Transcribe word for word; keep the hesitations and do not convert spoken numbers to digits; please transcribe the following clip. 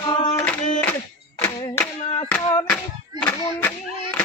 নাচনী।